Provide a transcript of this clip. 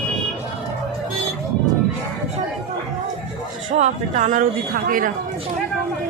সব এটা আনারদি থাকে এরা।